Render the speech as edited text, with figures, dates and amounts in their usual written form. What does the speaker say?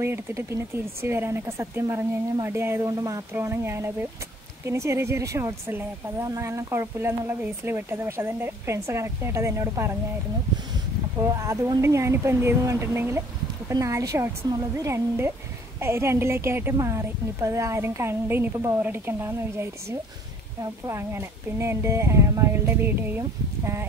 എടുത്തിട്ട് പിന്നെ തിരിച്ച് വരാനൊക്കെ സത്യം പറഞ്ഞു കഴിഞ്ഞാൽ മടിയായതുകൊണ്ട് മാത്രമാണ് ഞാനത്, പിന്നെ ചെറിയ ചെറിയ ഷോർട്സ് അല്ലേ, അപ്പോൾ അത് അന്ന് കുഴപ്പമില്ല എന്നുള്ള ബേസിൽ വിട്ടത്. പക്ഷെ അതെന്റെ ഫ്രണ്ട്സ് കറക്റ്റായിട്ട് അത് എന്നോട് പറഞ്ഞായിരുന്നു. അപ്പോൾ അതുകൊണ്ട് ഞാനിപ്പോൾ എന്ത് ചെയ്തു പറഞ്ഞിട്ടുണ്ടെങ്കിൽ ഇപ്പം 4 ഷോർട്സ് എന്നുള്ളത് രണ്ടിലേക്കായിട്ട് മാറി. ഇനിയിപ്പോൾ അത് ആരും കണ്ട് ഇനിയിപ്പോൾ ബോറടിക്കണ്ടെന്ന് വിചാരിച്ചു. അപ്പോൾ അങ്ങനെ പിന്നെ എന്റെ മകളുടെ വീഡിയോയും.